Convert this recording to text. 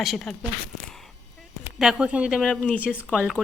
পাশে থাকবে। দেখো, এখানে যদি আমরা নিচে স্ক্রল করি।